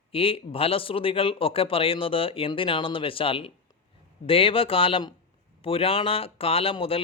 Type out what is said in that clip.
ഈ ഫലശ്രുതികൾ ഒക്കെ പറയുന്നത് എന്തിനാണെന്ന് വെച്ചാൽ, ദേവകാലം പുരാണ കാലം മുതൽ.